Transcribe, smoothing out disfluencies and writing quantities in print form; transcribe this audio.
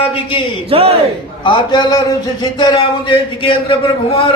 జై. ఆచార్య ఋషి సిద్ధరామ దేశికేంద్ర ప్రభు.